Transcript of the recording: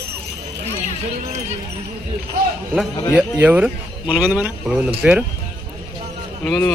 అన్నా, ఎవరు? ములుగుంది మన. ములుగుందల. పేరు? ములుగుంది.